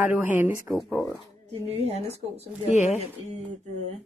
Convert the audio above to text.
Har du Hannesko på? De nye Hannesko, som vi har fået hjem i et.